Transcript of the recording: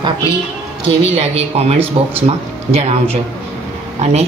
પાપડી કેવી લાગે કોમેન્ટ્સ બોક્સમાં જણાવજો અને.